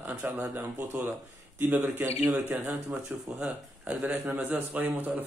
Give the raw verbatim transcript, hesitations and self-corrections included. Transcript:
ان شاء الله هذا العام بطوله. ديما بركان ديما بركان. ها أنتم تشوفوا، ها هاد بركان مازال صغير يموتوا على.